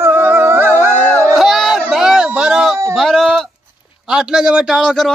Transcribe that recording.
ભાઈ ઉભા રહો, ઉભા રહો. આટલે જ હવે ટાળો કરવા.